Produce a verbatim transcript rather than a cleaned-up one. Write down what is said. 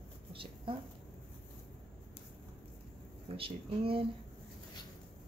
Push it up, push it in.